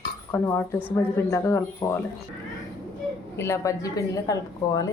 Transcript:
కొన్ని వాటర్ వేసి బజ్జీ పిండిలాగా కలుపుకోవాలి. ఇలా బజ్జీ పిండిలా కలుపుకోవాలి.